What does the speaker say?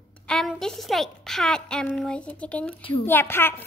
This is like part, what is it again? 2. Yeah, part.